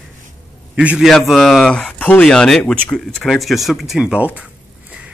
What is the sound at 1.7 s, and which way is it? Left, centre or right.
Speech, left.